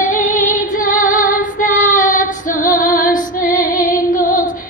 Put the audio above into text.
Does that star-spangled